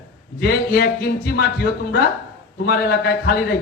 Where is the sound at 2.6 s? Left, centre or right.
Left.